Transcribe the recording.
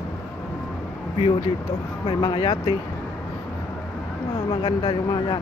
View dito. May mga yate. Maganda yung mga yate.